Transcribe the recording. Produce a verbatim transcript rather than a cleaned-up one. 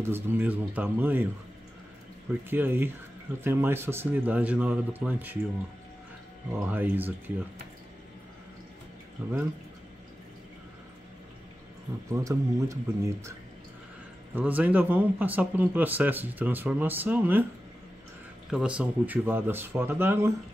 Do mesmo tamanho, porque aí eu tenho mais facilidade na hora do plantio, ó. Ó a raiz aqui, ó. Tá vendo? Uma planta muito bonita. Elas ainda vão passar por um processo de transformação, né? Porque elas são cultivadas fora d'água.